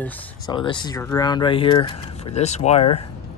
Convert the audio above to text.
So this is your ground right here for this wire.